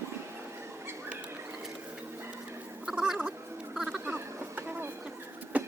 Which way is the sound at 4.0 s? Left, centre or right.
Right.